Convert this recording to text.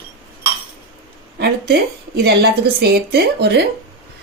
அடுத்து இது எல்லாத்துக்கும் சேர்த்து ஒரு